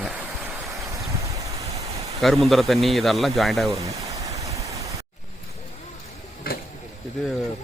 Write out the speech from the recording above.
கருமுந்தர தண்ணி இதெல்லாம் ஜாயிண்டாக வருங்க. இது.